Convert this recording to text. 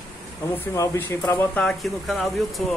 Vamos filmar o bichinho pra botar aqui no canal do YouTube.